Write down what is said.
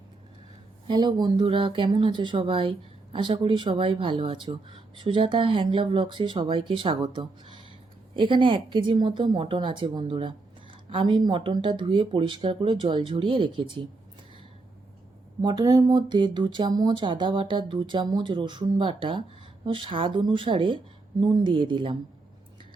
Hello বন্ধুরা, কেমন আছো সবাই? আশা করি সবাই ভালো আছো। সুজাতা হ্যাংলা ব্লগসে সবাইকে স্বাগত। এখানে 1 কেজি মতো মটন আছে বন্ধুরা। আমি মটনটা ধুয়ে পরিষ্কার করে জল ঝরিয়ে রেখেছি। মটনের মধ্যে 2 চামচ আদা বাটা, 2 চামচ রসুন বাটা ও স্বাদ অনুসারে নুন দিয়ে দিলাম।